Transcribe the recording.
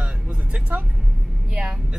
Was it TikTok? Yeah.